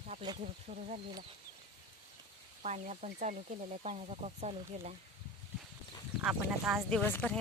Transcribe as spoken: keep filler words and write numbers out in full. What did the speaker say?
आपलं ठिबक सुरू झालेलं आहे. पाणी आपण चालू केलेलं आहे, पाण्याचा कॉक चालू केला आहे आपण. आता आज दिवसभर.